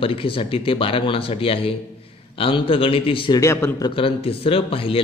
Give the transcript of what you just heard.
परीक्षेसाठी ते 12 गुणासाठी आहे. अंकगणिती शिर्डी आपण प्रकरण तिसरं पाहिलेलं.